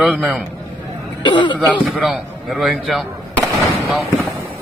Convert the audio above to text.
ఈరోజు మేము రక్తదాన శిబిరం నిర్వహించాం.